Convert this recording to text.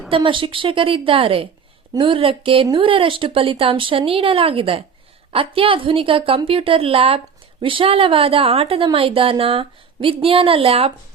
ಉತ್ತಮ ಶಿಕ್ಷಕರಿದ್ದಾರೆ. 100ಕ್ಕೆ 100ರಷ್ಟು ಫಲಿತಾಂಶ ನೀಡಲಾಗಿದೆ. ಅತ್ಯಾಧುನಿಕ ಕಂಪ್ಯೂಟರ್ ಲ್ಯಾಬ್, ವಿಶಾಲವಾದ ಆಟದ ಮೈದಾನ, ವಿಜ್ಞಾನ ಲ್ಯಾಬ್.